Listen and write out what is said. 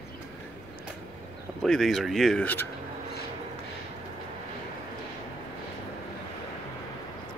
I believe these are used.